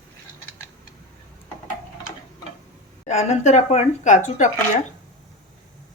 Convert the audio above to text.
त्यानंतर आपण काजू टाकूया.